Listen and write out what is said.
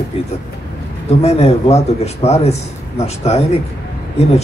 Pitati. Do mene je Vlado Gašparec, naš tajnik, inače.